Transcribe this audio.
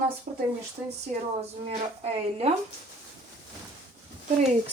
Спортивні штанці, розмір L. 3.